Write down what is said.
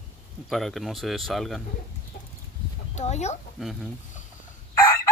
Para que no se salgan. ¿Todo?